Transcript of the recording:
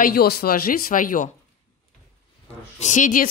Свое сложи, свое. Хорошо. Все детские.